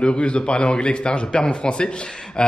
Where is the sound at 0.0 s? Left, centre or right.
Left.